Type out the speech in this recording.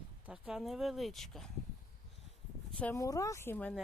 Така невеличка. Це мурахи мене.